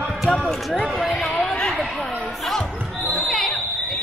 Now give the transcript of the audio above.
Double dribbling all over the place.